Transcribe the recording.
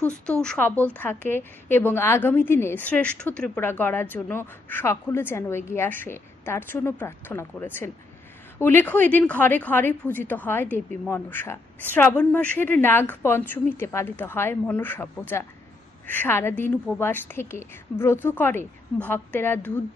সুস্থ ও সবল থাকে এবং আগামী দিনে শ্রেষ্ঠ ত্রিপুরা গড়ার জন্য সকলে যেন এগিয়ে আসে, তার জন্য প্রার্থনা করেছেন। উল্লেখ্য, এদিন ঘরে ঘরে পূজিত হয় দেবী মনসা। শ্রাবণ মাসের নাগ পঞ্চমীতে পালিত হয় মনসা পূজা। সারাদিন উপবাস থেকে ব্রত করে ভক্তেরা দুধ।